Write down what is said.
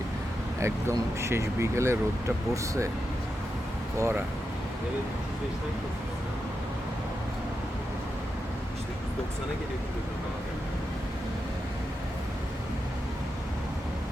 একদম শেষ বিকেলে রোদটা পড়ছে কড়া। Evet, 305'ten kesmişsin. İşte 190'a geliyor kilogram abi.